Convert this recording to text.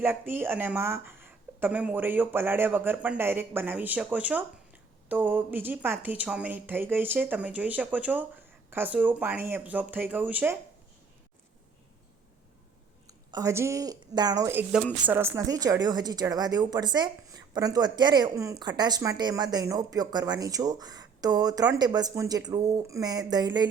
લાગતી અને એમાં તમે મોરૈયો પલાળ્યા વગર પણ ડાયરેક્ટ બનાવી શકો છો. તો બીજી 5થી 6 મિનિટ થઈ ગઈ છે. તમે જોઈ શકો છો, ખાસું એવું પાણી એબ્ઝોર્બ થઈ ગયું છે. હજી દાણો એકદમ સરસ નથી ચડ્યો, હજી ચડવા દેવું પડશે. પરંતુ અત્યારે હું ખટાશ માટે એમાં દહીંનો ઉપયોગ કરવાની છું. તો 3 ટેબલ સ્પૂન જેટલું મેં દહીં લઈ.